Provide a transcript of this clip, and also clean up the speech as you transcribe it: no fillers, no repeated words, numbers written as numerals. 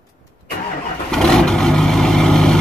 (no speech)